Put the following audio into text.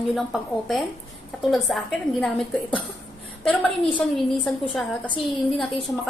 Nyo lang pag-open. Katulad sa akin, ang ginamit ko ito. Pero malinis siya, nilinisan ko siya ha, kasi hindi natin siya.